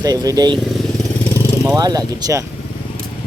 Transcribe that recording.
Every day. So mawala gid siya.